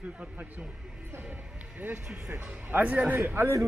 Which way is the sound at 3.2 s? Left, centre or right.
Right.